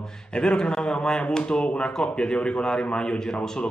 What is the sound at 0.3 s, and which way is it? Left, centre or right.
Speech, left.